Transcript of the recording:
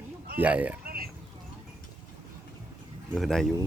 ใหญ่อะ เออได้อยู่